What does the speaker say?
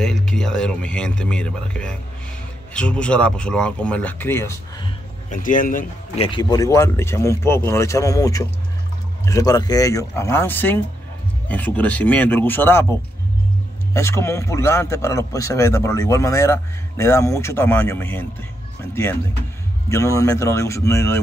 El criadero, mi gente, mire, para que vean. Esos gusarapos se los van a comer las crías, ¿me entienden? Y aquí por igual le echamos un poco, no le echamos mucho. Eso es para que ellos avancen en su crecimiento. El gusarapo es como un purgante para los peces beta, pero de igual manera le da mucho tamaño, mi gente, ¿me entienden? Yo normalmente no doy.